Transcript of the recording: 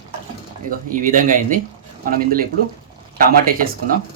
ఇగో ఈ విధంగా అయింది. మనం ఇందులో ఇప్పుడు టమాటా వేసేసుకుందాం.